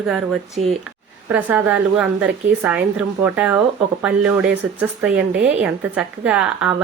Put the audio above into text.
గారు వచ్చి ప్రసాదాలు అందరికీ సాయంత్రం పూట ఒక పల్లె ఉడేసి వచ్చేస్తాయండి. ఎంత చక్కగా ఆ.